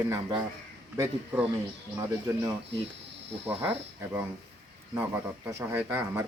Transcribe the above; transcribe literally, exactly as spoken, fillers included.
আমরা ব্যতিক্রমী ওনাদের জন্য ঈদ উপহার এবং নগদ অর্থ সহায়তা আমার।